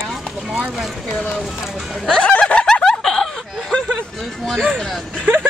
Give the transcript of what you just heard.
Lamar runs parallel with kind of with 30. Okay. Luke 1 is gonna.